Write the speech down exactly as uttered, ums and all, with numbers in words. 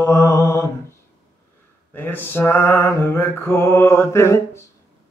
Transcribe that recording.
Honest. Think it's time to record this.